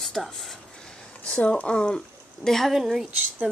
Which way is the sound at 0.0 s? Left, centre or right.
Centre.